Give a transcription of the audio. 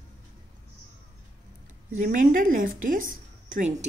Remainder left is 20.